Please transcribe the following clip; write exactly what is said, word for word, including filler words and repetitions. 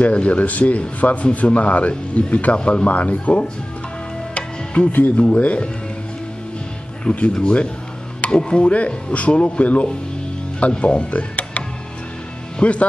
Scegliere se far funzionare il pick up al manico, tutti e due, tutti e due, oppure solo quello al ponte. Questa.